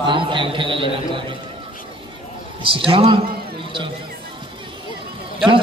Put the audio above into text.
Che è anche l'allenatore. E si chiama? Lucio.